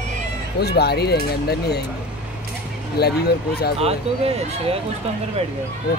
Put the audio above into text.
Coach बाहर ही रहेंगे, अंदर नहीं जाएंगे। लबीब और कोच आ तो गए, श्रेया कोच तो अंदर बैठ गए। वो।